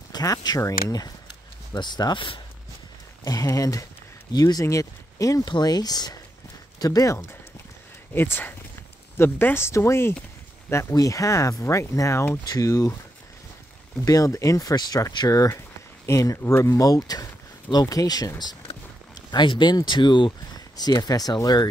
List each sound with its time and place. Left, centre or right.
0.1 s speech: left
0.6 s speech: left
1.7 s speech: left
3.3 s speech: left
5.4 s speech: left
6.8 s speech: left
8.1 s speech: left
11.0 s speech: left
12.4 s speech: left
14.0 s speech: left
16.8 s speech: left
19.3 s speech: left